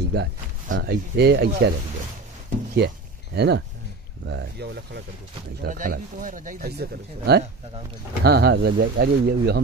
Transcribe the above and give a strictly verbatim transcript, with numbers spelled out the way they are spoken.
हाँ, ऐसे ऐसा रख दो, क्या है ना, बस ये वाला खड़ा कर दो। ऐसा खड़ा। ऐसे करो। हाँ हाँ हाँ रजाई, अरे ये हम।